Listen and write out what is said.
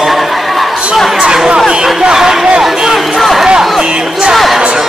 김재원님, 박인범님, 님.